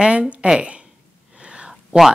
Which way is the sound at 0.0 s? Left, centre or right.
Right.